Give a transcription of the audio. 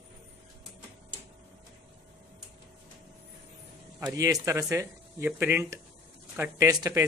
और ये इस तरह से ये प्रिंट का टेस्ट पेज।